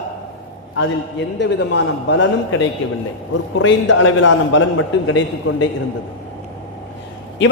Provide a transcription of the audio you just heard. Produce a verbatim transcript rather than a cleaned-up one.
அதில் எந்த விதமான பலனும் கிடைக்கவில்லை. ஒரு குறைந்த அளவிலான பலன் மட்டும் கிடைத்து கொண்டே இருந்தது.